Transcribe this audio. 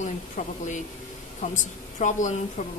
Probably